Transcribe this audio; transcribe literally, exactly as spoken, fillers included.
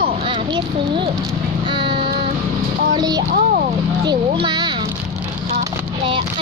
อ่าพี่ซื้ออ่า โอรีโอจิ๋วมา แล้ว